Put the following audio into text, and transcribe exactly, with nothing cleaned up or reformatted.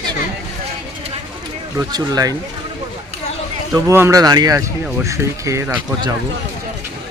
প্রচুর লাইন, তবুও আমরা দাঁড়িয়ে আছি, অবশ্যই খেয়ে তারপর যাব।